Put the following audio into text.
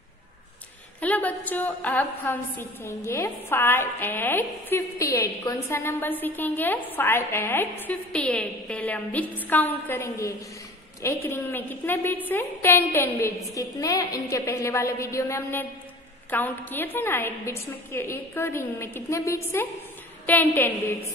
Hello बच्चों, अब हम सीखेंगे 5 8 58। कौन सा नंबर सीखेंगे? 5 8 58। पहले हम बीट्स काउंट करेंगे। एक रिंग में कितने बीट्स है? 10 10 बीट्स। कितने? इनके पहले वाले वीडियो में हमने काउंट किए थे ना, एक बीट्स में, एक रिंग में कितने बीट्स है? 10 10 बीट्स।